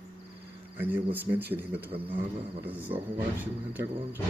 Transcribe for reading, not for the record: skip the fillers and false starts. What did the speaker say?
ein junges Männchen hier mit drin habe, aber das ist auch ein Weibchen im Hintergrund.